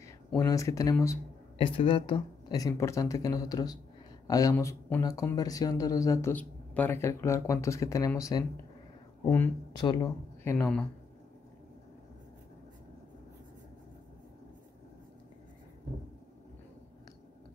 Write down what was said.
Una vez que tenemos este dato, es importante que nosotros hagamos una conversión de los datos para calcular cuántos que tenemos en un solo genoma.